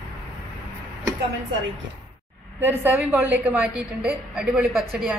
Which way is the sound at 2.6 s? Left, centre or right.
Centre.